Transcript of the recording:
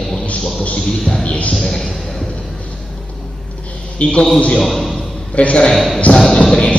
Ogni sua possibilità di essere reiterativa. In conclusione, Referendum è stata un'esperienza.